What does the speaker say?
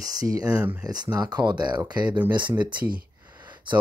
It's not called that, okay? They're missing the T. So